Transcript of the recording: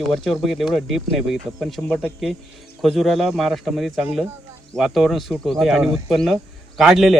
वरच्यावर बघितलं, एवढं डीप नाही बघितलं, पण 100% खजुराला महाराष्ट्रामध्ये चांगलं वातावरण सूट होते आणि उत्पन्न काढलेले.